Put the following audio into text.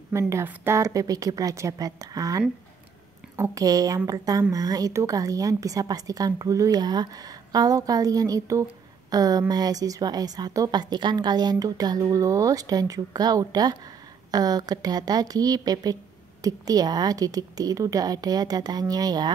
Mendaftar PPG Prajabatan. Oke, yang pertama itu kalian bisa pastikan dulu ya, kalau kalian itu mahasiswa S1, pastikan kalian tuh udah lulus dan juga udah ke data di PP Dikti ya. Di Dikti itu udah ada ya datanya ya.